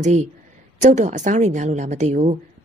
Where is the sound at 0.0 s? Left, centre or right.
Right.